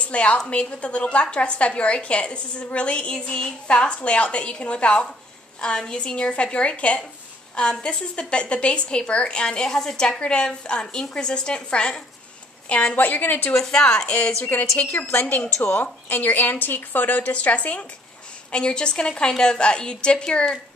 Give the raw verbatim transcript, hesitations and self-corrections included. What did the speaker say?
Layout made with the Little Black Dress February kit. This is a really easy, fast layout that you can whip out um, using your February kit. Um, this is the, the base paper, and it has a decorative um, ink-resistant front. And what you're gonna do with that is you're gonna take your blending tool and your antique photo distress ink, and you're just gonna kind of, uh, you dip your